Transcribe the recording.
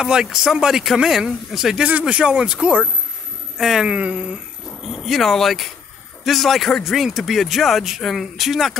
Like somebody come in and say, this is Michelle Williams' court, and you know, like, this is like her dream to be a judge, and she's not.